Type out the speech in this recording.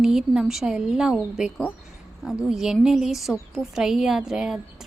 ನೀರಿನ ಅಂಶ ಎಲ್ಲ ಹೋಗಬೇಕು. ಅದು ಎಣ್ಣೆಲಿ ಸೊಪ್ಪು ಫ್ರೈ ಆದರೆ ಅದ್ರ.